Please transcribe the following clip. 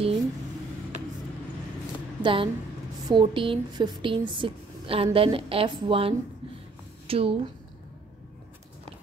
Then 14, 15, 6, and then F1, 2.